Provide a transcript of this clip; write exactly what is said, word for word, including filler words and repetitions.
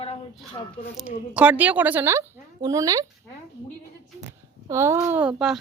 খড় দিয়ে করেছো না উনুনে? ও বাহ।